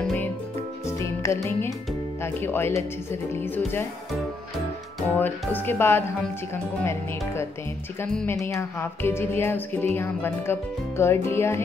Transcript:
में स्टीम कर लेंगे ताकि ऑयल अच्छे से रिलीज़ हो जाए। और उसके बाद हम चिकन को मैरिनेट करते हैं। चिकन मैंने यहाँ ½ kg लिया है, उसके लिए यहाँ 1 कप कर्ड लिया है।